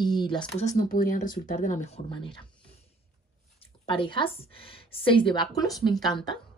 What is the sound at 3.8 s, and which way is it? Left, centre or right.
A woman's voice, left.